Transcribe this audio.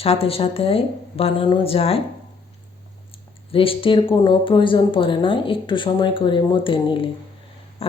সাথে সাথে বানানো যায়, রেস্টের কোনো প্রয়োজন পড়ে না, একটু সময় করে মতে নিলে।